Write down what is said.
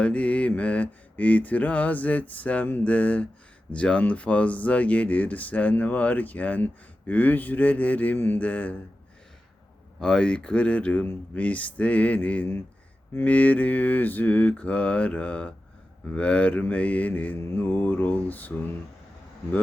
Halime itiraz etsem de, can fazla gelir sen varken hücrelerimde. Haykırırım isteyenin bir yüzü kara, vermeyenin nur olsun.